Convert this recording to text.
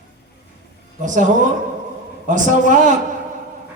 कसा हो? असा वाघ.